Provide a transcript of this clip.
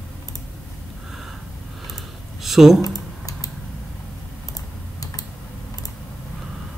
So.